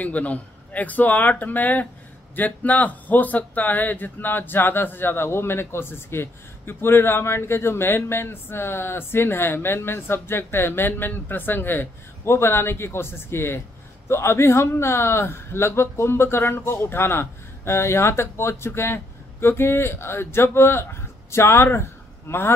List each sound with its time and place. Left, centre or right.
0.0 s speech: left